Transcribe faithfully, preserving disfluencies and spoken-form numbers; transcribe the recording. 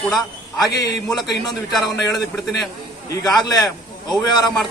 ಕೂಡ. ಹಾಗೆ ಈ ಮೂಲಕ ಇನ್ನೊಂದು ವಿಚಾರವನ್ನ ಹೇಳೋದಕ್ಕೆ ಬಿಡ್ತೀನಿ. ಈಗಾಗಲೇ ಅವ್ಯವಹಾರ ಮಾಡ್ತಾ.